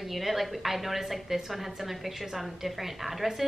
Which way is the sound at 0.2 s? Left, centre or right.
Centre.